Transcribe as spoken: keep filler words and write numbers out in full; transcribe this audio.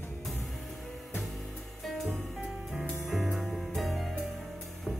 (no speech)